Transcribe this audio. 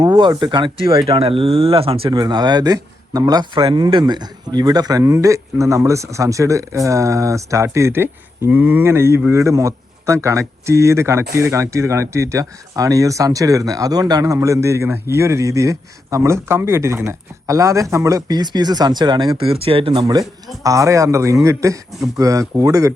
Through out കണക്റ്റീവായിട്ടാണ് എല്ലാ സൺഷെയ്ഡും വരുന്നത്. അതായത് നമ്മളെ ഫ്രണ്ടിൽ നിന്ന്, ഇവിടെ ഫ്രണ്ട് നിന്ന് നമ്മൾ സൺഷെയ്ഡ് സ്റ്റാർട്ട് ചെയ്തിട്ട് ഇങ്ങനെ ഈ വീട് മൊത്തം കണക്ട് ചെയ്ത് കണക്ട് ചെയ്ത് കണക്ട് ചെയ്ത് കണക്ട് ചെയ്തിട്ട് ആണ് ഈ ഒരു സൺഷെയ്ഡ് വരുന്നത്. അതുകൊണ്ടാണ് നമ്മൾ എന്ത് ചെയ്തിരിക്കുന്നത്, ഈ ഒരു രീതിയിൽ നമ്മൾ കമ്പി കെട്ടിയിരിക്കുന്നത്. അല്ലാതെ നമ്മൾ piece piece sunshade ആണെങ്കിൽ തീർച്ചയായിട്ടും നമ്മൾ 6 6-ന്റെ റിങ് ഇട്ട് കൂട് കെട്ടി.